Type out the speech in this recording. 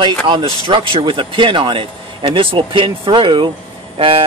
On the structure with a pin on it, and this will pin through.